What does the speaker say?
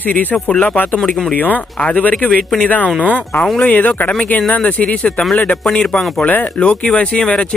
சீரீஸை ஃபுல்லா பார்த்து முடிக்க முடியும். அது வரைக்கும் வெயிட் பண்ணி தான் ஆகணும். அவங்களும் ஏதோ கடமைக்கே தான் அந்த சீரீஸை தமிழ்ல டப் பண்ணிருப்பாங்க போல. லோக்கி வாய்ஸையும் வேற.